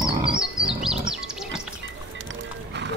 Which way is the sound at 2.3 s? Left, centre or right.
Right.